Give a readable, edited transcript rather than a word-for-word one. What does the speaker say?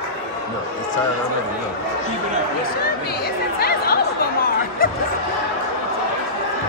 Look, it's tired already. Look. Keep it up. You should be. It's intense. All of them are.